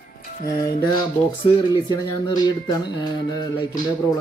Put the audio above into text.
ഇതിന്റെ box release ചെയ്യണം, ഞാനൊന്ന് റീ എടുത്താണ്. എന്റെ ലൈറ്റിന്റെ പ്രോബ്ലം.